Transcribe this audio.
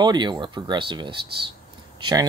Cambodia were progressivists. China.